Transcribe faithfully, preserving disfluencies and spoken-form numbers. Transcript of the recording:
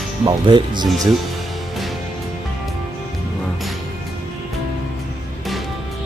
Bảo vệ gìn giữ.